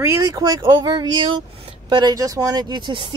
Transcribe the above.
Really quick overview, but I just wanted you to see.